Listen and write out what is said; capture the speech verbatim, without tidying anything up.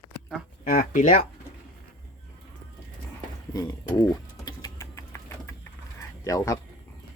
อ่ะ ปิดแล้ว นี่โอ้ เจ๋วครับ